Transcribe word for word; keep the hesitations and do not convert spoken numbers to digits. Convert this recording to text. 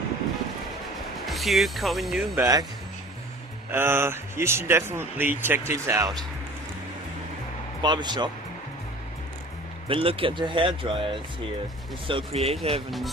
If you come in Nuremberg, uh, you should definitely check this out. Barbershop. But look at the hair dryers here. It's so creative and